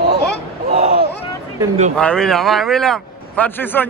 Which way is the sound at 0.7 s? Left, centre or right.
Right.